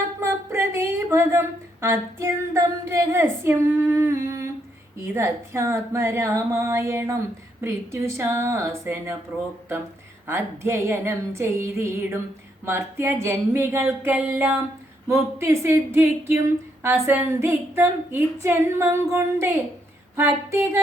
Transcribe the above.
ആത്മപ്രദീപകം അത്യന്തം രഹസ്യം. ഇതധ്യാത്മരാമായണം മൃത്യുശാസന പ്രോക്തം. അധ്യയനം ചെയ്തിടും മർത്യജന്മികൾക്കെല്ലാം മുക്തി സിദ്ധിക്കും അസന്ദിഗ്ധം ഇജ്ജന്മം കൊണ്ട്. ഭക്തി.